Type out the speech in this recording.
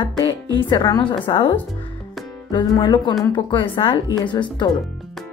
Y serranos asados. Los muelo con un poco de sal y eso es todo.